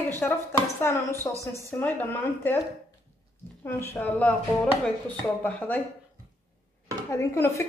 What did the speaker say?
Sharafta saanaan usoo sinsimay dhammaanteed, maasha Allah, quurux bay kusoo baxday. Adinkuna.